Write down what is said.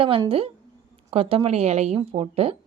வந்து கொத்தமல்லி இலையும் போட்டு.